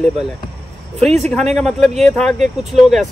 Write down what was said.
Available है। Free सिखाने का मतलब ये था कि कुछ लोग ऐसे।